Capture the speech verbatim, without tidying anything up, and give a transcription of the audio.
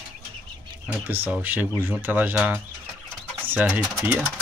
Aí, pessoal, eu chego junto, ela já se arrepia.